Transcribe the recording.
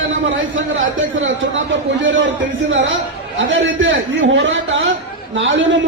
ನಮ್ಮ ರೈತ ಸಂಘದ ಅಧ್ಯಕ್ಷರ ಚುನ್ನಪ್ಪ ಪೂಜಾರಿ ಅವರು ತಿಳಿಸಿದಾರ. ಅದೇ ರೀತಿ ಈ ಹೋರಾಟ ನಾಳೆನೂ.